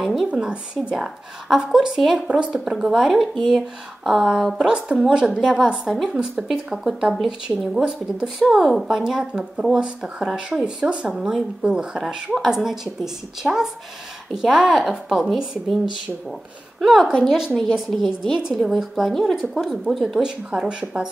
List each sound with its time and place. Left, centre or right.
0.0 s speech: centre
0.3 s speech: centre
10.6 s speech: right; by 20.2 s centre
20.2 s speech: centre